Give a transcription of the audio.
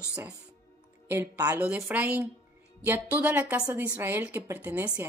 Yosef, el palo de Efraín, y a toda la casa de Israel que pertenece a